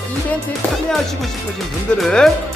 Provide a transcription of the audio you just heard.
이벤트에 참여하시고 싶으신 분들은